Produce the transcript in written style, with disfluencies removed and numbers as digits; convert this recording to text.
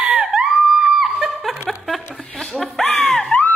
You're so funny.